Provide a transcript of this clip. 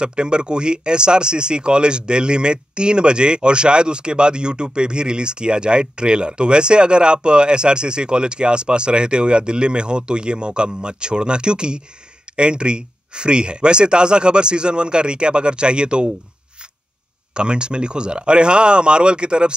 सितंबर को ही SRCC college Delhi में 3 बजे और शायद उसके बाद यूट्यूब पे भी रिलीज किया जाए ट्रेलर। तो वैसे अगर आप SRCC college के आसपास रहते हो या दिल्ली में हो तो ये मौका मत छोड़ना, क्योंकि एंट्री फ्री है। वैसे ताजा खबर सीजन 1 का रिकैप अगर चाहिए तो कमेंट्स में लिखो जरा। अरे हाँ, मार्वल की तरफ।